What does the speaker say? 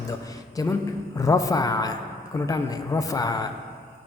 যেমন রফা, কোনো টান নাই, রফা।